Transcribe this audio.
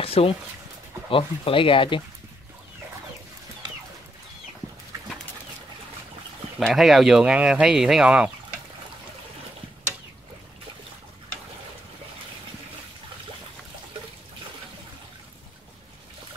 Xuống. Ủa, lấy ra chứ. Bạn thấy rau vườn ăn thấy gì thấy ngon không?